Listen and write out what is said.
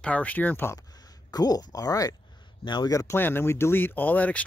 Power steering pump. Cool. All right. Now we got a plan. Then we delete all that extra.